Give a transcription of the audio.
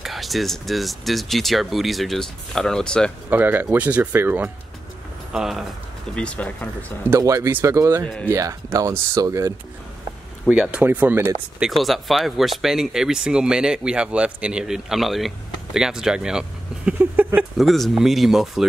Gosh, this GTR booties are just, I don't know what to say. Okay, which is your favorite one? The V-Spec, 100%. The white V-Spec over there? Yeah. Yeah, that one's so good. We got 24 minutes. They close at 5. We're spending every single minute we have left in here, dude. I'm not leaving. They're gonna have to drag me out. Look at this meaty muffler.